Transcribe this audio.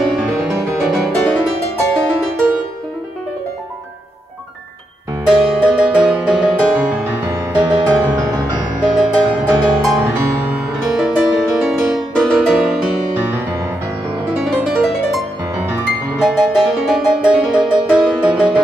(no speech)